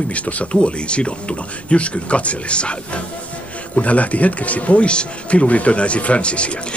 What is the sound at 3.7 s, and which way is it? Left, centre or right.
Speech, left.